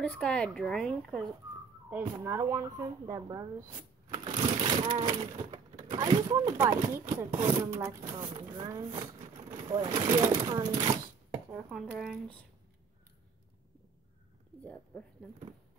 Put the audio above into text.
This guy a drone because there's another one of him, they're brothers. And I just want to buy heaps and call them like drones or like silicon drones. Yeah, both of them.